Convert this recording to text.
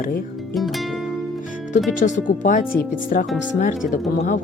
І малих, хто під час окупації під страхом смерті допомагав.